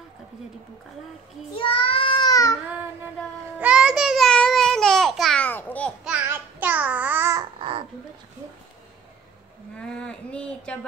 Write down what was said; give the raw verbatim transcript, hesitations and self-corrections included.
Gak bisa dibuka lagi. Ya. Gimana dong? Nanti saya kacau. Nah, ini coba.